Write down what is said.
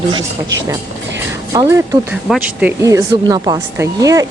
Дуже смачне. Але тут, бачите, і зубна паста є.